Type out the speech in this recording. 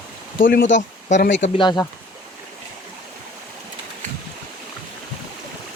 Tuli mo to para may kabila siya.